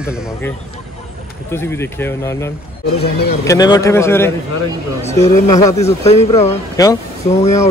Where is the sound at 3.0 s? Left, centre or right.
Left.